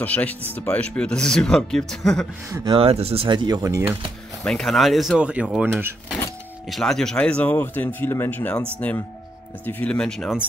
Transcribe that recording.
Das schlechteste Beispiel, das es überhaupt gibt. Ja, das ist halt die Ironie. Mein Kanal ist auch ironisch. Ich lade hier Scheiße hoch, den viele Menschen ernst nehmen. Dass die viele Menschen ernst